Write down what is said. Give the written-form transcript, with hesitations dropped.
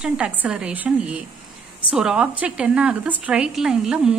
Acceleration a. So ஒரு object என்ன ஆகுது? ஸ்ட்ரைட் லைன்ல மூவ்.